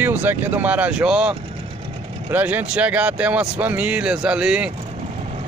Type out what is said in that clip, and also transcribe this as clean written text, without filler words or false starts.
Rios aqui do Marajó, pra gente chegar até umas famílias ali.